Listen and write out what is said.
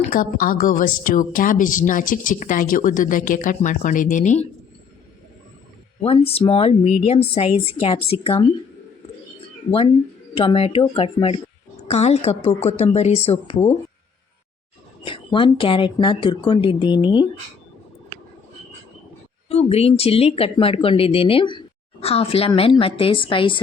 Cup ಆಗುವಷ್ಟು ಕ್ಯಾಬೇಜ್ನ ಚಿಕ್ಕ ಚಿಕ್ಕದಾಗಿ ಉದ್ದುದ್ದಕ್ಕೆ ಕಟ್ ಮಾಡ್ಕೊಂಡಿದ್ದೀನಿ. One small medium size capsicum, one tomato cut ಮಾಡಿ, ಕಾಲು ಕಪ್ಪು ಕೊತ್ತಂಬರಿ ಸೊಪ್ಪು, 1 ಕ್ಯಾರೆಟ್ನ ತುರ್ಕೊಂಡಿದ್ದೀನಿ, 2 green chilli cut ಮಾಡ್ಕೊಂಡಿದ್ದೀನಿ, ಹಾಫ್ ಲೆಮನ್ ಮತ್ತು ಸ್ಪೈಸ್.